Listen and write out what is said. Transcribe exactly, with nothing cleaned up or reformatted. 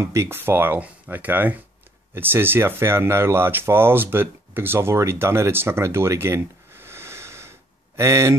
Big file, okay? It says here I found no large files, but because I've already done it, it's not gonna do it again. And